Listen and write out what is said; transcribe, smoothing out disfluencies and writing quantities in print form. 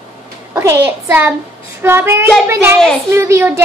Okay, it's strawberry banana smoothie or dead.